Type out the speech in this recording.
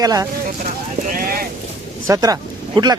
गेला? 17. कुठला?